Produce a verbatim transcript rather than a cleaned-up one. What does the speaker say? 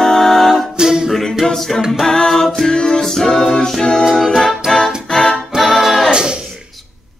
Grim grinning ghosts come out to socialize.